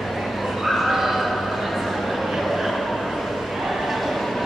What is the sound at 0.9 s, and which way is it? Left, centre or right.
Bow-wow, centre.